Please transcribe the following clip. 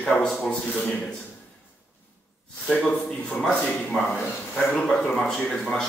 Uciekało z Polski do Niemiec. Z tego informacji, jakich mamy, ta grupa, która ma przyjechać 12